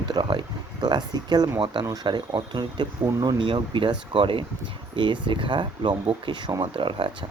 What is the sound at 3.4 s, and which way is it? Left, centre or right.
Speech, right.